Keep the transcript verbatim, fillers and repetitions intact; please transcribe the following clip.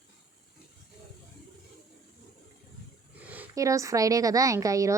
ఈరోజు ఫ్రైడే కదా, ఇంకా ఈరోజు.